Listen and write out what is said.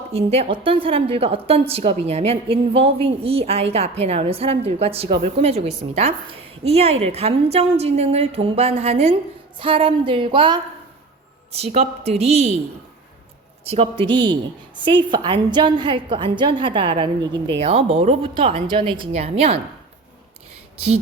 인데 어떤 사람들과 어떤 직업이냐면 involving EI가 앞에 나오는 사람들과 직업을 꾸며주고 있습니다. EI를 감정지능을 동반하는 사람들과 직업들이 safe 안전하다라는 얘기인데요. 뭐로부터 안전해지냐 하면.